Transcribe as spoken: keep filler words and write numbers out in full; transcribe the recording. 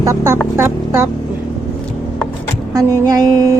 ตับตับตับตับ หั่นใหญ่ๆ